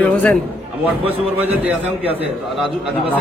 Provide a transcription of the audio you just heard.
হোসেন। আমার ward boy supervisor যে আছে, এখন কি আছে? রাজু, রাজীব আছে।